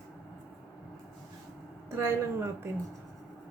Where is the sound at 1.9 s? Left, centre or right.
Right.